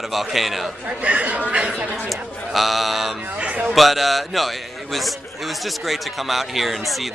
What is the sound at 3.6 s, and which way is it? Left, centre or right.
A man's voice, centre.